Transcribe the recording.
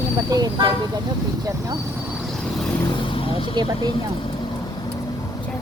Yung batiin, kaibigan nyo, teacher nyo. O, sige, batiin nyo.